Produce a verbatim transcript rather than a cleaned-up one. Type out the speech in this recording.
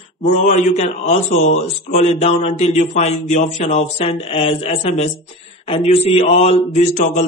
Moreover, you can also scroll it down until you find the option of send as S M S, and you see all these toggles.